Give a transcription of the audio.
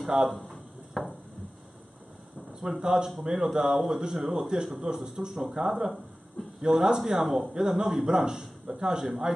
Kadru. Gospodin Talić je pomenuo da u ovoj državi je vrlo teško doći do stručnog kadra, jer razvijamo jedan novi branš, da kažem,